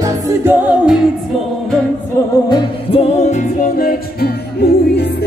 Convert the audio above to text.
Lasy doły, dzwon, dzwon, dzwon, dzwoneczku, mój.